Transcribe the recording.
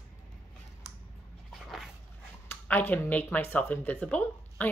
I can make myself invisible. I